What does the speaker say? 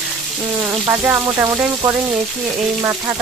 ভাজা মোটামুটি আমি করে নিয়েছি। এই মাথাটা।